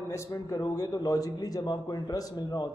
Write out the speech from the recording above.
Investment करोगे तो logically जब आपको इंटरेस्ट मिल रहा होता।